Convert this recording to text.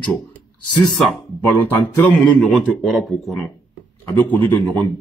Jɔ sisan, balontan terrain minnu ɲɔgɔn tɛ Europe kɔnɔ, a bɛ k'olu de ɲɔgɔn.